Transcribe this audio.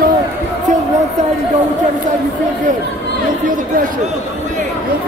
Tilt one side and go whichever side you feel good. You'll feel the pressure. You'll